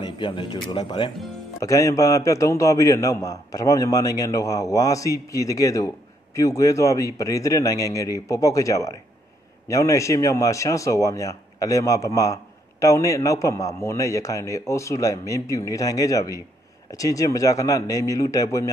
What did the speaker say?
နေပြန်လည်ကြိုဆိုလိုက်ပါတယ်။ပုဂံအင်ပါယာပျက်သုဉ်းသွားပြီးတဲ့နောက်မှာ ပထမမြန်မာနိုင်ငံတော်ဟာ ဝါစီပြည်တကဲ့သို့ ပြိုကွဲသွားပြီး ပဒေသရာဇ်နိုင်ငံငယ်တွေ ပေါ်ပေါက်ခဲ့ကြပါတယ်။မြောက်နဲ့အရှေ့မြောက်မှာ ရှမ်းစော်ဘွားများ၊အလယ်မှာဗမာ၊တောင်နဲ့အနောက်ဘက်မှာ မွန်နဲ့ရခိုင်တွေ အုပ်စုလိုက်မင်းပြုနေထိုင်ခဲ့ကြပြီး အချင်းချင်းမကြာခဏ နယ်မြေလုတိုက်ပွဲများ